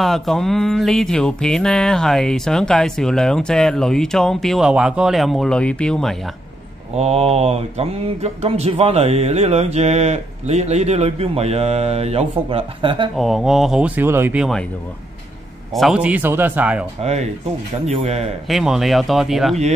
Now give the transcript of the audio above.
咁呢條片呢係想介紹兩隻女裝錶啊，華哥你有冇女錶迷啊？哦，咁今次翻嚟呢兩隻，你啲女錶迷啊有福啦。哦，我好少女錶迷啫喎，手指數得晒喎。唉，都唔緊要嘅。希望你有多啲啦。好嘢。